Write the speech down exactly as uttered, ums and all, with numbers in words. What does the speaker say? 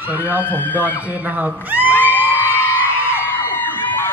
สวัสดีครับผมดอนเคสนะครับ